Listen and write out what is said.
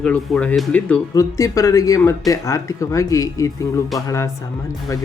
ಕೂಡ ಇರಲಿದ್ದು, ವೃತ್ತಿಪರರಿಗೆ ಮತ್ತೆ ಆರ್ಥಿಕವಾಗಿ ಈ ತಿಂಗಳು ಬಹಳ ಸಾಮಾನ್ಯವಾಗಿ.